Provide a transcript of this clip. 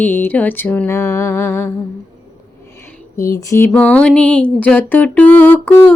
রচনা। এই জীবনে যতটুকু।